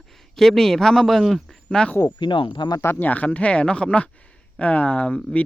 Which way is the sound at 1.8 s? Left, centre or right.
Centre.